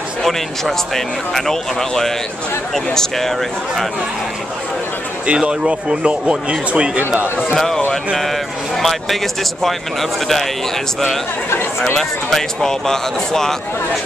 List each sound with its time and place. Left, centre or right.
0.2 s speech: centre
5.2 s speech: right
7.0 s speech: right
7.5 s speech: centre
11.8 s speech: centre